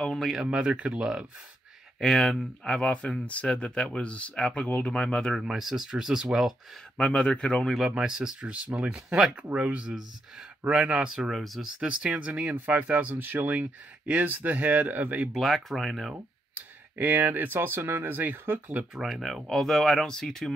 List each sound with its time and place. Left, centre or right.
0.0 s speech: centre
0.3 s speech: centre
2.0 s speech: centre
5.3 s speech: centre
7.0 s speech: centre
7.9 s speech: centre
11.2 s speech: centre
11.8 s speech: centre
15.3 s speech: centre
16.5 s speech: right
18.9 s speech: centre